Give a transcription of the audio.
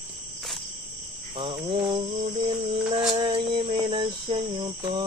A'udzu billahi minasy syaithanir.